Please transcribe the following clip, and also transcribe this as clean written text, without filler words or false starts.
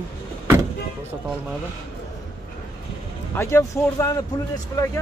Ko'rsata olmadim. Aka, Forzani puli nechi pul aka?